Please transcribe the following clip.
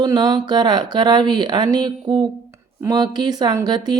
न करावी आणि कुमकी संगती.